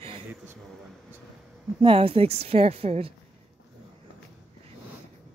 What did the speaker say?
I hate the smell of onions. No, it's like fair food.